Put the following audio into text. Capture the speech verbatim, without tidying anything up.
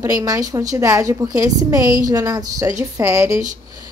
Comprei mais quantidade porque esse mês Leonardo está de férias.